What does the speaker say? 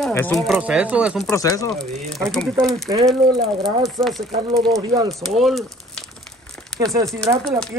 Es un proceso, es un proceso. Hay que quitar el pelo, la grasa, secarlo 2 días al sol. Que se deshidrate la piel.